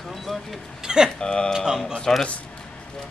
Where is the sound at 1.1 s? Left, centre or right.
Left.